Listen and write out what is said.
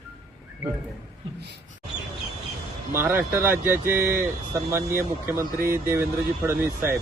महाराष्ट्र राज्याचे सन्माननीय मुख्यमंत्री देवेंद्रजी फडणवीस साहेब.